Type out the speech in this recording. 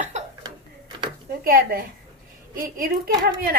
Look at that. 이렇게 하면.